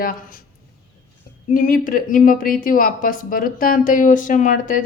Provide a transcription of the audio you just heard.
ನಿಮ್ಮ ಪ್ರೀತಿ ವಾಪಸ್ ಬರುತ್ತಾ ಅಂತ ಯೋಚನೆ ಮಾಡ್ತಾ.